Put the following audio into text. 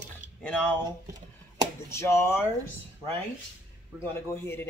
In all of the jars, right? We're going to go ahead and